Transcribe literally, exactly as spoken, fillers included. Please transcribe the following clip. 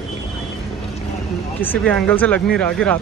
किसी भी एंगल से लग नहीं रहा कि रात।